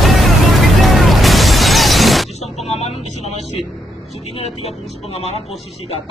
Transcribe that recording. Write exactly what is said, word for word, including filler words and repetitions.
Sistem pengamanan di sini namanya switch. Switch ini ada tiga fungsi pengamanan: posisi data.